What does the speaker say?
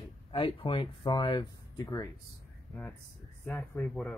8.5 degrees. That's exactly what I